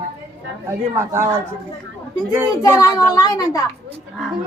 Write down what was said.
అది మాకు కావాల్సింది. పింఛను ఇచ్చారు ఆయన వాళ్ళ ఆయనంట.